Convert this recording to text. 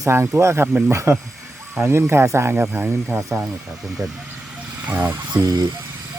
สร้างตัวครับแม่นบ่ หาเงินค่าสร้างครับหาเงินค่าสร้างครับผมก็ สิ